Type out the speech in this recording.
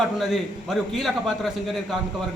ఉన్నది. మరియు కీలక పాత్ర సింగరేణి కార్మిక వర్గ.